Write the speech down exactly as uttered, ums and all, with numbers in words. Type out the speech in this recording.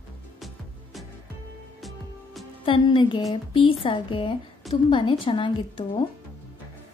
ತಣ್ಣಗೆ ಪೀಸಾಗೆ ತುಂಬಾ ಚೆನ್ನಾಗಿತ್ತು.